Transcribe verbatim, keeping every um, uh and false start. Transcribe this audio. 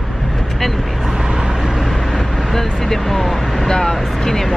Anyways, danas idemo da skinemo.